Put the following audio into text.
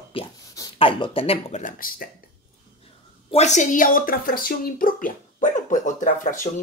Ahí lo tenemos, ¿verdad, asistente? ¿Cuál sería otra fracción impropia? Bueno, pues otra fracción